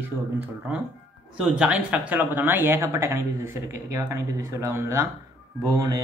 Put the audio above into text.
Tissue அப்படின்னு சொல்கிறோம். So joint ஸ்ட்ரக்சரில் பார்த்தோம்னா ஏகப்பட்ட கனெக்டிவ் டிஷ்யூ இருக்குது. ஓகேவா? கனெக்டிவ் டிஷ்யூவில் ஒன்று தான் போனு.